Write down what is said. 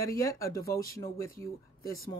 Better yet, a devotional with you this morning.